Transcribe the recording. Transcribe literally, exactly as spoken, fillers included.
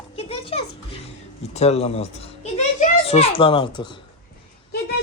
Gideceğiz. Yeter lan artık. Gideceğiz. Sus lan artık. Gideceğiz.